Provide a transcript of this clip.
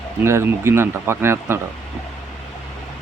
ఇంకా అది ముగ్గిందంట, పక్కన వేస్తున్నాడు.